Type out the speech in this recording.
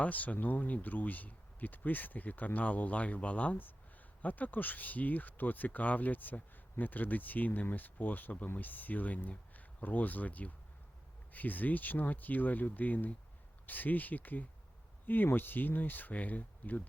Шановні друзі, підписники каналу Life Balance, а також всі, хто цікавляться нетрадиційними способами зцілення розладів фізичного тіла людини, психіки і емоційної сфери людини.